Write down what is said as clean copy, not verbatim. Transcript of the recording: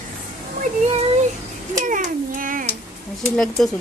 मुझे चलानी है। मुझे लग तो।